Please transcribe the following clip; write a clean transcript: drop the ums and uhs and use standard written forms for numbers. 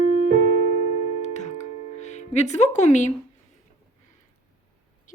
Так. Від звуку мі.